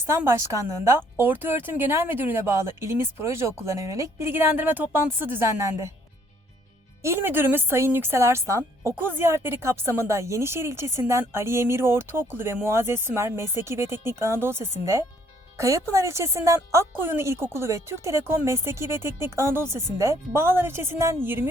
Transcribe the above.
Arslan Başkanlığı'nda Ortaöğretim Genel Müdürlüğü'ne bağlı ilimiz proje okullarına yönelik bilgilendirme toplantısı düzenlendi. İl Müdürümüz Sayın Yüksel Arslan, okul ziyaretleri kapsamında Yenişehir ilçesinden Ali Emiri Ortaokulu ve Muazzez Sümer Mesleki ve Teknik Anadolu Lisesi'nde, Kayapınar ilçesinden Akkoyunlu İlkokulu ve Türk Telekom Mesleki ve Teknik Anadolu Lisesi'nde, Bağlar ilçesinden 20.